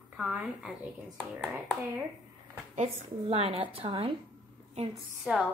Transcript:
Time, as you can see right there. It's lineup time. And so